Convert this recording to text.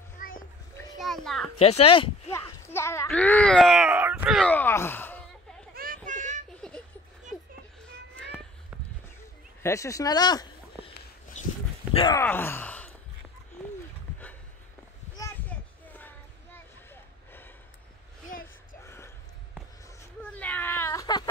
Schneller. Fährst du? Ja, schneller. Fährst du schneller? Ja. Jeszcze. Jeszcze.